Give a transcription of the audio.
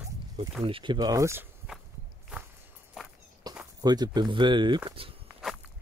Und ich kippe aus. Heute bewölkt.